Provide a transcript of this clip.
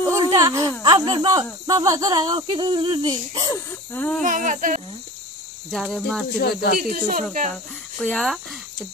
উল্টা আপনার মামা তো রাগাও কি। যারে মারছিল টিটু সরকার কইয়া।